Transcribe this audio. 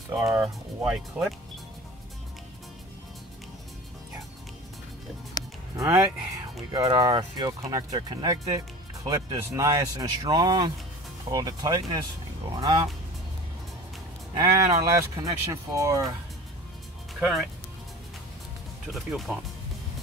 Our white clip. Yeah. All right, we got our fuel connector connected. Clip is nice and strong. Pull the tightness and going out. And our last connection for current to the fuel pump.